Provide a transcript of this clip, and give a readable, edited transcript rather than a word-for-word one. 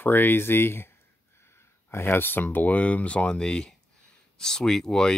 Crazy. I have some blooms on the Sweet William.